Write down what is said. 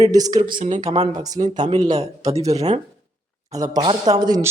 டிஸ்கிரிப்ஷன்லேயும் comment பாக்ஸ்லேயும் தமிழில் பதிவிடுறேன். அதை பார்த்தாவது.